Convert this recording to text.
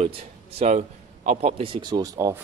So I'll pop this exhaust off.